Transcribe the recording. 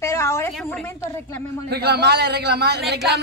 Pero ahora es un momento, reclamémosle. Reclamale, reclamale, reclamale.